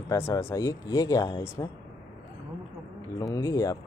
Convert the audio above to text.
पैसा वैसा। ये क्या है इसमें? लुंगी है आपका।